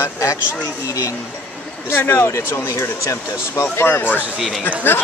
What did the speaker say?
Not actually eating this food. It's only here to tempt us. Well, Firevores is eating it.